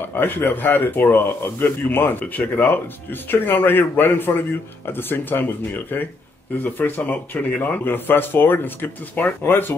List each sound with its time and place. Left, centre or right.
0.1 s a man's voice: left